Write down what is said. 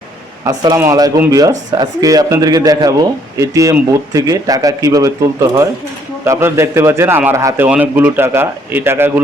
আসসালামু আলাইকুম ভিউয়ার্স, আজকে আপনাদেরকে দেখাবো এটিএম বুথ থেকে টাকা কিভাবে তুলতে হয়। তো আপনারা দেখতে পাচ্ছেন আমার হাতে অনেকগুলো টাকা। এই টাকাগুলো।